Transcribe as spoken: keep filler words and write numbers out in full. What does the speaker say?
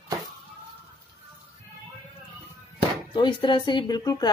तो इस तरह से ये बिल्कुल।